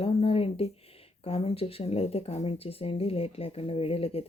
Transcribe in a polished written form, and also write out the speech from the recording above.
ఉన్నారేంటి? Comment సెక్షన్లో అయితే comment చేసేయండి. లేట్ లేకుండా వీడియోలోకి అయితే.